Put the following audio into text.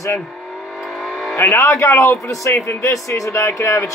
And I gotta hope for the same thing this season, that I can have a